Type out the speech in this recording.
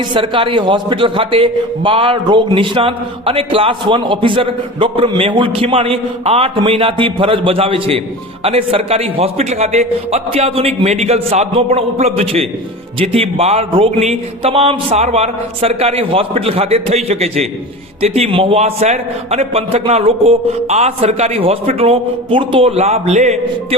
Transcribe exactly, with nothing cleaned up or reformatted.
સરકારી હોસ્પિટલ ખાતે બાળ રોગ નિષ્ણાંત અને class one officer doctor Mehul Khimani આઠ મહિનાથી ફરજ બજાવે છે અને સરકારી હોસ્પિટલ ખાતે અત્યાધુનિક મેડિકલ સાધનો પણ ઉપલબ્ધ છે, જેથી બાળ રોગની તમામ સારવાર સરકારી હોસ્પિટલ ખાતે થઈ શકે છે. તેથી મહુવા શહેર અને પંથકના લોકો આ સરકારી હોસ્પિટલનો પૂરતો લાભ લે. તે.